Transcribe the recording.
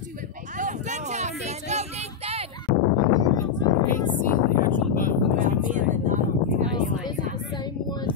Good job, Deech. Go, Nathan. Can't see the actual button. Is it the same one?